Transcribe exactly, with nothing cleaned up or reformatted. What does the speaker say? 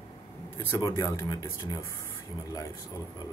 It's about the ultimate destiny of human lives, all of our.